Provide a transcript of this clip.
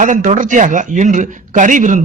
அதன் தொடர்ச்சியாக இன்று கறி விருந்து.